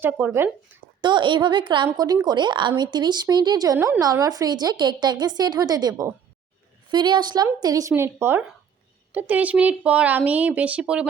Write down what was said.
করবেন। তো এইভাবে ক্রাম কোটিং করে আমি 30 মিনিটের জন্য নর্মাল ফ্রিজে কেকটাকে সেট হতে দেব। ফিরে আসলাম 30 মিনিট পর। তো 30 মিনিট পর আমি বেশি পরিমাণ।